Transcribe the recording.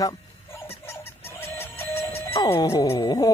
ครับ โอ้โห